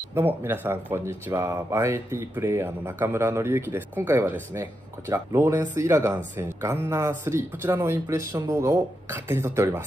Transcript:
どうも皆さんこんにちは。180プレイヤーの中村紀之です。今回はですね、こちらローレンス・イラガン選手ガンナー3、こちらのインプレッション動画を勝手に撮っております。